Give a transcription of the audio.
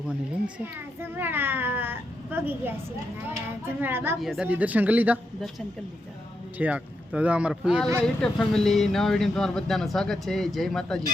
ભગવાનની લિંક છે. ઝમરાળા પગી ગયા છે અને ઝમરાળા બાપુ. દાદી, દર્શન કરી લીધા? દર્શન કરી લીધા. ઠીક. તો જો અમારા ફૂઈ. યુટ્યુબ ફેમિલી, નવા વીડિયો તમારા બધાનું સ્વાગત છે. જય માતાજી.